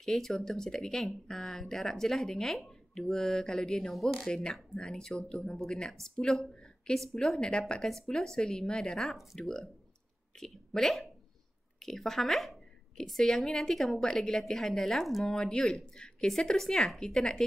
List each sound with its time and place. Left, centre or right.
0.0 s speech: centre
4.3 s a woman's voice: centre
15.2 s speech: centre